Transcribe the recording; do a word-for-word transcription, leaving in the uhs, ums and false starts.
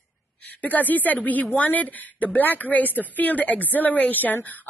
Because he said we, he wanted the black race to feel the exhilaration.